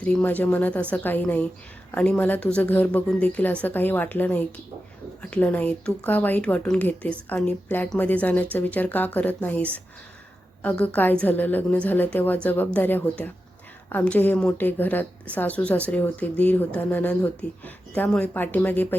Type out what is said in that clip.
माझ्या मनात असं काही नाही आणि मला तुझं घर बघून देखील असं काही वाटलं नाही. तू का वाईट वाटून घेतेस आणि फ्लॅटमध्ये जाण्याचा विचार का करत नाहीस? अगं काय झालं, लग्न झालं तेव्हा जबाबदाऱ्या होत्या. आमचे हे मोठे घरात सासू सासरे होते, दीर होता, नणंद होती. त्यामुळे पाठीमागे.